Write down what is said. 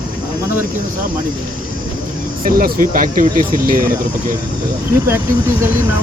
ಮನವರಿಕೆಯನ್ನು ಸಹ ಮಾಡಿದ್ದೇವೆ. ಎಲ್ಲ ಸ್ವೀಪ್ ಆಕ್ಟಿವಿಟೀಸ್ ಇಲ್ಲಿ ಅದ್ರ ಬಗ್ಗೆ ಹೇಳ್ತೀರಾ? ಸ್ವೀಪ್ ಆ್ಯಕ್ಟಿವಿಟೀಸಲ್ಲಿ ನಾವು.